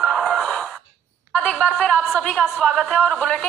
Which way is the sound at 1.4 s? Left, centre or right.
Left.